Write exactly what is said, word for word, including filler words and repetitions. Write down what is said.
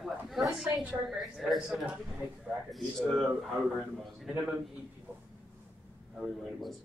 I only play in short bursts. Eric's gonna make brackets. So How we randomize? Minimum eight people. How we randomize?